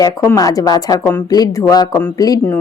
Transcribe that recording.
দেখো মাছ বাছা কমপ্লিট, ধোয়া কমপ্লিট।